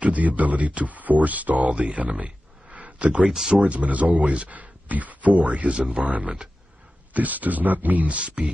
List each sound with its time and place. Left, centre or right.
0.0 s speech: right
3.3 s speech: centre
3.5 s speech: right